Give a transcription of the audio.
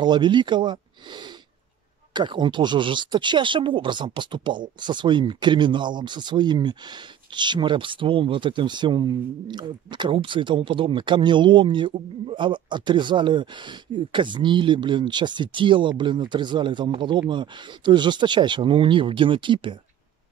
Великого, как он тоже жесточайшим образом поступал со своим криминалом, со своим чморевством, вот этим всем, коррупцией и тому подобное. Камнеломни отрезали, казнили, блин, части тела, блин, отрезали и тому подобное. То есть жесточайше, но у них в генотипе.